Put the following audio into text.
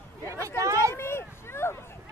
Let's go, Jamie!